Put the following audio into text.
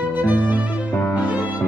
(no speech)